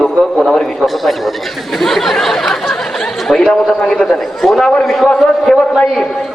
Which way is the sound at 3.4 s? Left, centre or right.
Centre.